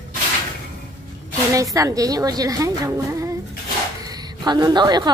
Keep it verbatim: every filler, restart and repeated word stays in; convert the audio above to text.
Thì này sẵn chỉ như gì lại trong mà còn nó đối.